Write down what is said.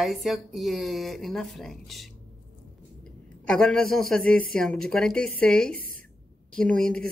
E na frente. Agora, nós vamos fazer esse ângulo de 46, que no índice.